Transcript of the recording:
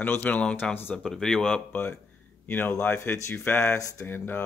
I know it's been a long time since I put a video up, but you know, life hits you fast, and